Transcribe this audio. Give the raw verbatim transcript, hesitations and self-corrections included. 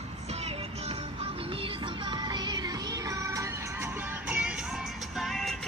Fire gun, all we need is somebody to lean on. Focus, fire.